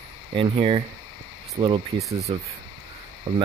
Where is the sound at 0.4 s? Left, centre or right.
Right.